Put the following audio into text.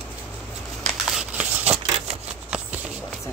Let's see what's